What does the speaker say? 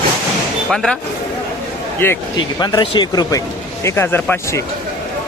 15 1. ठीक आहे, 1501 रुपये, 1500.